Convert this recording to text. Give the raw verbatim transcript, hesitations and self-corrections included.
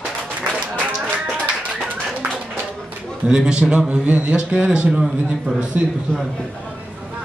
למי שלא מבין, יש כאלה שלא מבינים ברוסית בכלל.